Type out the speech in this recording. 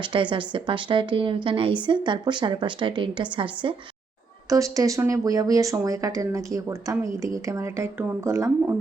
5টায় ছাড়ছে, 5টায় ট্রেন ওইখানে আইছে, তারপর 5:30টায় ট্রেনটা ছাড়ছে। তো স্টেশনে বইয়া বইয়া সময় কাটেন না, কি করতাম। এইদিকে ক্যামেরাটা একটু অন করলাম, অন।